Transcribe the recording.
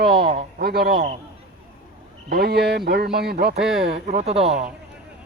회개하라. 너희의 멸망이 눈앞에 이뤘도다.